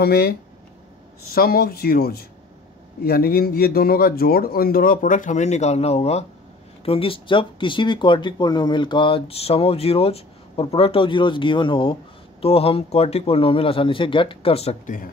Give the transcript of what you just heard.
हमें sum of zeros यानी कि ये दोनों का जोड़ और इन दोनों का प्रोडक्ट हमें निकालना होगा, क्योंकि जब किसी भी क्वाड्रेटिक पॉलिनोमियल का sum of zeros और product of zeros given हो तो हम क्वाड्रेटिक पॉलिनोमियल आसानी से गेट कर सकते हैं।